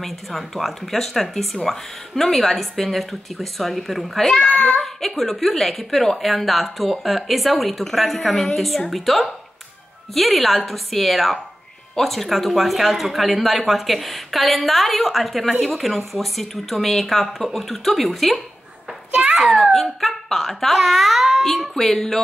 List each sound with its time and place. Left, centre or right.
0.0 s speech: centre
4.6 s a child's voice: centre
5.0 s speech: centre
21.7 s music: centre